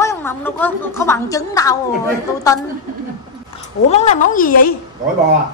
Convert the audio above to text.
Ông đâu có bằng chứng đâu tôi tin. Ủa món này món gì vậy? Gỏi bò.